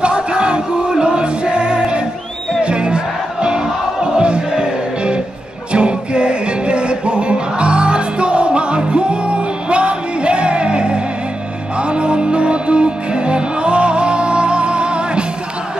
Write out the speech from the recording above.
কথাগুলো শেষ চমকে দেব আজ তোমার ঘুম ভাঙিয়ে, আনন্দ দুঃখে নয়।